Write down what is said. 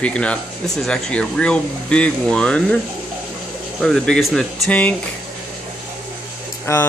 Peeking up. This is actually a real big one. Probably the biggest in the tank.